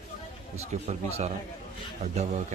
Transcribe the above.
इसके ऊपर भी सारा अड्डा वर्क है।